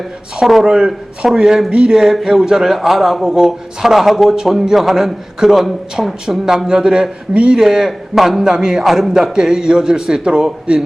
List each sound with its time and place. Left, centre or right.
0.3 s a man's voice: centre
1.7 s speech: centre
2.0 s a man's voice: centre
6.7 s a man's voice: centre